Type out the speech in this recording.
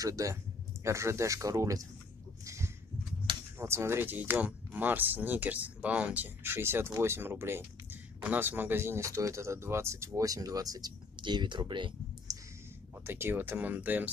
РЖД. РЖДшка рулит. Вот смотрите, идем. Марс, Сникерс, Баунти, 68 рублей. У нас в магазине стоит это 28-29 рублей. Вот такие вот M&M's.